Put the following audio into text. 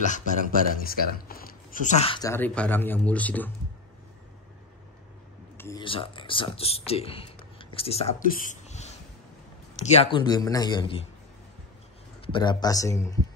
Lah barang-barang sekarang susah cari barang yang mulus itu. Bisa 100D XT100 iki aku duwe meneh ya iki. Berapa sing.